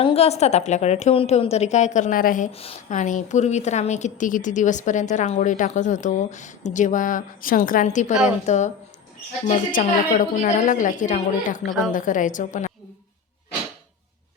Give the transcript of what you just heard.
रंग असतात आपल्याकडे, ठेवून ठेवून तरी काय करणार आहे. आणि पूर्वी तर आम्ही किती किती दिवसपर्यंत रांगोळी टाकत होतो, जेव्हा संक्रांतीपर्यंत. मग चांगला कडक उन्हाळा लागला की रांगोळी टाकणं बंद करायचो. पण.